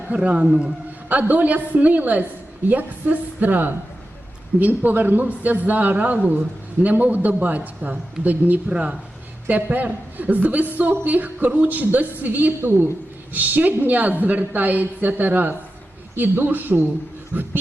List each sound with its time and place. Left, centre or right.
0.1 s a woman's voice: right